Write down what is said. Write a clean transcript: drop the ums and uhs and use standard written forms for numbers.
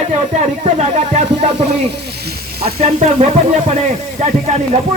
होत्या रिक्त जागा, त्या सुद्धा तुम्ही अत्यंत गोपनीयपणे त्या ठिकाणी लपून.